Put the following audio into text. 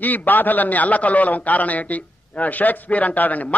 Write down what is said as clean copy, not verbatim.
ఈ బాధలన్నీ అల్లకల్లోలం కారణం ఏంటి? షేక్స్పియర్ అంటాడండి.